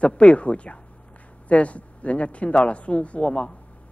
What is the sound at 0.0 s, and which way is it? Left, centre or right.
Speech, left.